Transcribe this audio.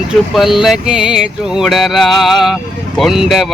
పల్లకే చూడరా కొండ.